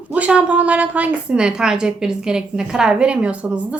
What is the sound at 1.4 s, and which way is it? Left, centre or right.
A woman's voice, centre.